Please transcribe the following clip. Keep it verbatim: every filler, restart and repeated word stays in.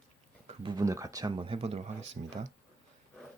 그 부분을 같이 한번 해보도록 하겠습니다.